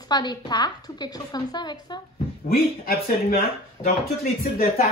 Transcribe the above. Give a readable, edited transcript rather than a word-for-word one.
Faire des tartes ou quelque chose comme ça avec ça? Oui, absolument. Donc, tous les types de tartes.